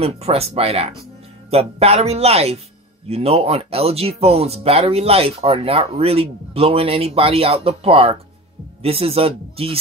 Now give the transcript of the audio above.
Impressed by that. The battery life, you know, on LG phones, battery life are not really blowing anybody out the park. This is a